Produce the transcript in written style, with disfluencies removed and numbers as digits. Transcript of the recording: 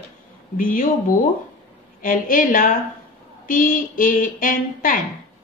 B U Bu, L A La, T A N Tan.